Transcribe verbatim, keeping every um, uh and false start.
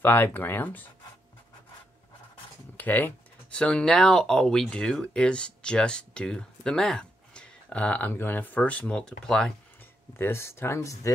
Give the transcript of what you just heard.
Five grams. Okay, so now all we do is just do the math. Uh, I'm going to first multiply this times this.